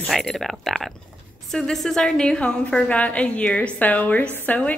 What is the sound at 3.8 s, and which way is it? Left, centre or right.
Speech, left.